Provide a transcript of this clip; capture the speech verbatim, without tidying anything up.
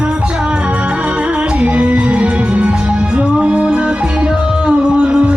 চারি। যমুনা তীর।